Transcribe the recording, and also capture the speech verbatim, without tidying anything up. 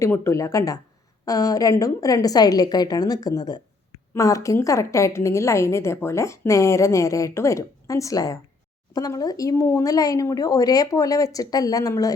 മുട്ടില്ല കണ്ട, രണ്ടും രണ്ട് സൈഡിലേക്കായിട്ടാണ് നിൽക്കുന്നത്. മാർക്കിങ് കറക്റ്റായിട്ടുണ്ടെങ്കിൽ ലൈൻ ഇതേപോലെ നേരെ നേരെയായിട്ട് വരും. മനസ്സിലായോ? അപ്പോൾ നമ്മൾ ഈ മൂന്ന് ലൈനും കൂടി ഒരേപോലെ വെച്ചിട്ടല്ല നമ്മൾ.